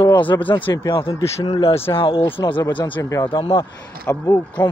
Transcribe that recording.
Azərbaycan çempionatını düşünürlərsə, hə, olsun Azərbaycan çempionatı, amma bu.